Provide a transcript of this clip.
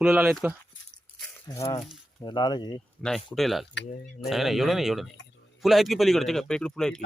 फुलं लाल आहेत का? हा, लालच आहे. नाही, कुठे लाल? हे. नाही, एवढं नाही, एवढं नाही. फुलं आहेत की पलीकडे? ते का पलीकडे फुलं आहेत की?